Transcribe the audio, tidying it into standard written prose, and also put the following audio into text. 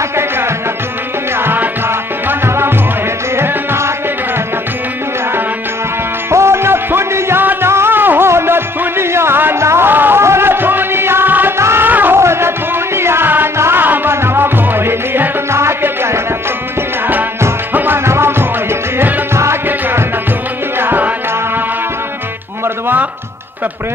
के कहना दुनिया ना, मनवा मोहे लेना के कहना दुनिया ना। हो न सुनिया ना, हो न सुनिया ना, हो न दुनिया ना, हो न दुनिया ना, मनवा मोहे लेना के कहना दुनिया ना, मनवा मोहे लेना के कहना दुनिया ना। मर्दवा त प्रेम।